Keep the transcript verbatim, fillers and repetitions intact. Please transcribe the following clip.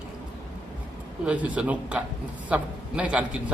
ผู้ใดสิสนุกกะซับในการกิน